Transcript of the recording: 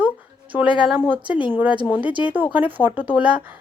চলে গেলাম হচ্ছে লিঙ্গরাজ মন্দির, যেহেতু ওখানে ফটো তোলা।